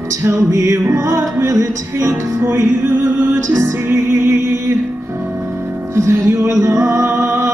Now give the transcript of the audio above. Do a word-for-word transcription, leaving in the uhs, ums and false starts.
Tell me, what will it take for you to see that your love